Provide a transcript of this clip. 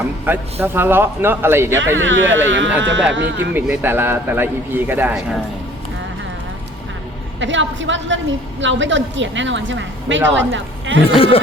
เอ้ยถ้าทะเลาะเนาะอะไรอย่างเงี้ยไปเรื่อยๆอะไรอย่างเงี้ยมันอาจจะแบบมีกิมมิคในแต่ละ EP ก็ได้ครับ ใช่ อ่าฮะอ่ะแต่พี่ออฟคิดว่าเรื่องนี้เราไม่โดนเกลียดแน่นอนใช่ไหมไม่โดนแบบเอ๊ะ